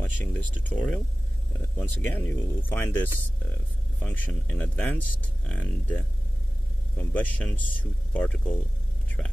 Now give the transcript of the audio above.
Watching this tutorial. Once again, you will find this function in advanced and combustion soot particle trap.